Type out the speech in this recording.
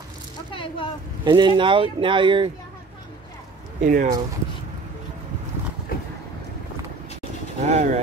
Okay, well. And then now you're, you know. All right.